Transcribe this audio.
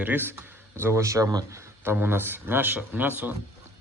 Рис з овощами. Там у нас м'ясо.